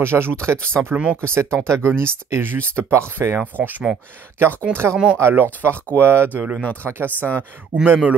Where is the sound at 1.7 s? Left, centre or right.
Right.